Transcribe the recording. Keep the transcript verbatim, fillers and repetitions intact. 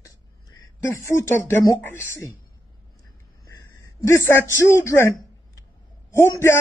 The fruit of democracy. These are children whom their